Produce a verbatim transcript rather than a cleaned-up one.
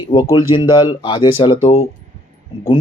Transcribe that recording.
వకుల్ జిందాల్ ఆదేశాలతో.